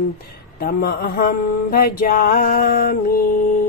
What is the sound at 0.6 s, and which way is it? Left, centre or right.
Music, left.